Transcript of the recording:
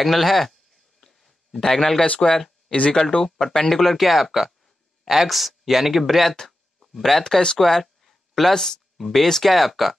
Diagonal है, diagonal का square is equal to perpendicular क्या है आपका? एक्स, यानी कि ब्रेथ, ब्रेथ का square plus base क्या है आपका?